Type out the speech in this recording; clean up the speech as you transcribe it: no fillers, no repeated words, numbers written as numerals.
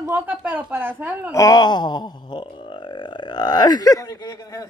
Boca, pero para hacerlo, no. Oh, ay, ay.